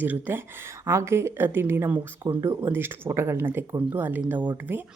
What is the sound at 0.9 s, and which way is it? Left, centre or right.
Speech, right.